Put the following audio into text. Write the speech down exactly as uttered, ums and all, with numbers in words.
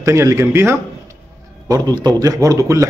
التانية اللي جنبيها برضو التوضيح برضو كل.